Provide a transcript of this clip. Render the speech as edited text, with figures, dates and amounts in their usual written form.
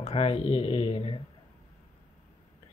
ค่าย EA นะ